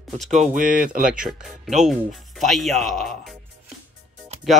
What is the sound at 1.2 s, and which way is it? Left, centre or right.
Speech, centre.